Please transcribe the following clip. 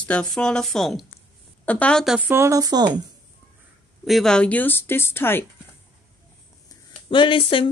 The Florafoam. About the Florafoam, we will use this type. Very simple.